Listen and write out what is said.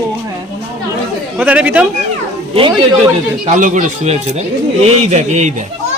কোথায় রে প্রীতম? এই তো, এই তো, এই তো, কালো করে শুয়ে আছে দেখ, এই দেখ, এই দেখ।